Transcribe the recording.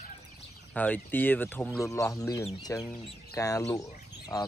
ហើយទាវាធំលូតលាស់លឿនអញ្ចឹងការលក់។